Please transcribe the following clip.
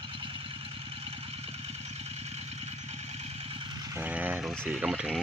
ลุงศรีก็มาถึง